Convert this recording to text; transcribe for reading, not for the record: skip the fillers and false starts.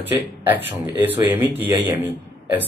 হচ্ছে একসঙ্গে SOMETIMES।